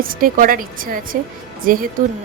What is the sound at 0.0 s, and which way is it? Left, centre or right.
A woman's voice, right.